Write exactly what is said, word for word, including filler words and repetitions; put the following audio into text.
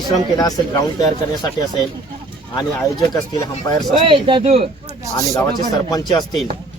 परिश्रम केला असेल, ग्राउंड तयार करण्यासाठी असेल आणि आयोजक असतील, अंपायर्स असतील आणि गावाचे सरपंच असतील.